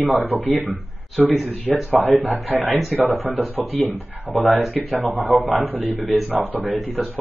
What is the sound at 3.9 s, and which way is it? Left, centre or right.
Speech, right.